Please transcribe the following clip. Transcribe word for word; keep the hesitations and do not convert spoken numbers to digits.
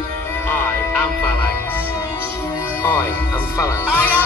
I am Phalanx. I am Phalanx.